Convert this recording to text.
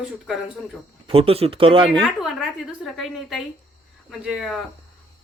Shoot करून सुनचो. Photoshoot करू आम्ही. आठवण राहते, दुसरं काही नाही ताई. म्हणजे.